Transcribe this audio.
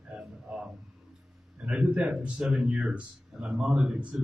And I did that for 7 years, and I mounted exhibits.